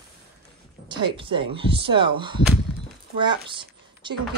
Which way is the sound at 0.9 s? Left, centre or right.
Centre.